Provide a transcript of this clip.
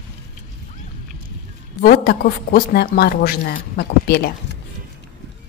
Вот такое вкусное мороженое мы купили.